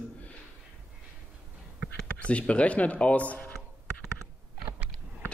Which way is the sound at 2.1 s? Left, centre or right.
Centre.